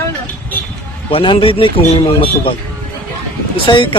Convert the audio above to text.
100 ni kung imong matubag. Isay.